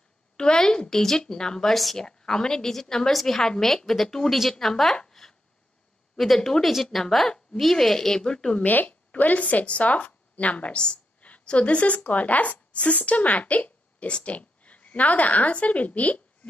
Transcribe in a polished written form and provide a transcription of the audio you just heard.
12 digit numbers here. How many digit numbers we had made with the 2 digit number? With the 2 digit number, we were able to make 12 sets of numbers. So this is called as systematic listing. Now the answer will be,